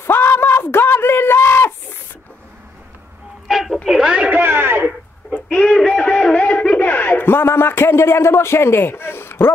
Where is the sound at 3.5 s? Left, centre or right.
Centre.